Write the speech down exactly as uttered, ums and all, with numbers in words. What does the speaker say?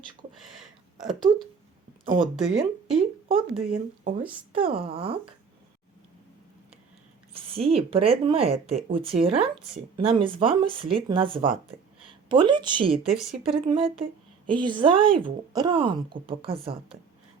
А тут один і один. Ось так. Всі предмети у цій рамці нам із вами слід назвати. Полічити всі предмети і зайву рамку показати.